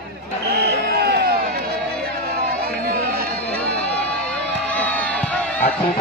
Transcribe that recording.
अच्छी।